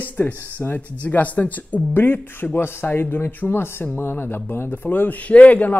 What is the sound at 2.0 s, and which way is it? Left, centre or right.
Speech, left.